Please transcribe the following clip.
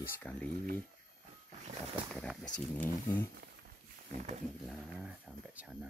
Sekali kita bergerak ke sini untuk nila sampai sana.